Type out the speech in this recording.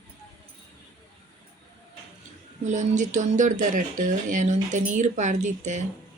ಮೂಲೊಂಜಿ ತೊಂದೊರ್ದರಟ್ ಯಾನ್ ಒಂತೆ ನೀರು ಪಾಡ್ದಿತ್ತೆ.